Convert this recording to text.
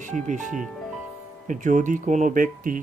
বেশি। যদি কোনো ব্যক্তি